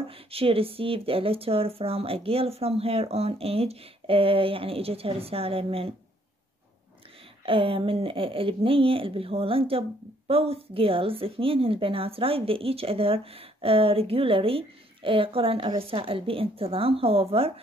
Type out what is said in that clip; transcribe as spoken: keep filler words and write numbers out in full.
She received a letter from a girl from her own age. يعني اجتها رسالة من من البنية اللي بالهولندا. Both girls، اثنين البنات، write each other regularly، قرن الرسائل بانتظام. However.